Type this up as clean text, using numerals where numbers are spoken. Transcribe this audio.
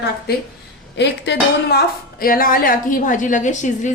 टाकते. 1 ते 2 वाफ याला आल्या की ही भाजी लगेच शिजली.